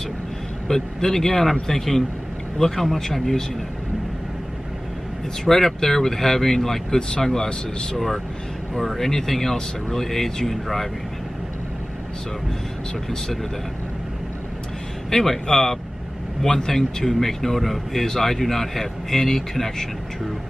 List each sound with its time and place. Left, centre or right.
0.7 s speech: centre
5.4 s speech: centre
8.7 s speech: centre
15.0 s speech: centre